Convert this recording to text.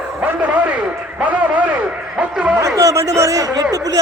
மண்டு மாறி மகா மாறி முத்து மாறி. மாட்டோட மண்டு மாறி 8.